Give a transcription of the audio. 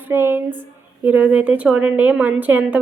Friends, ఈరోజైతే చూడండి మంచు ఎంత.